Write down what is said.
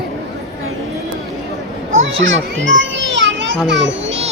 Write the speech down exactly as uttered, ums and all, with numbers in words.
Zoom ಆಗ್ತೀನಿ ನೋಡಿ ಆಮೆಗಳು.